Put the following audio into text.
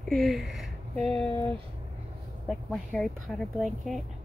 Like my Harry Potter blanket.